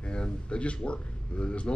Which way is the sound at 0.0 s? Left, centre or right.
Left.